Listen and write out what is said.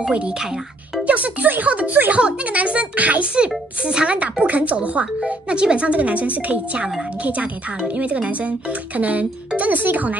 会离开啦。要是最后的最后，那个男生还是死缠烂打不肯走的话，那基本上这个男生是可以嫁了啦，你可以嫁给他了，因为这个男生可能真的是一个好男。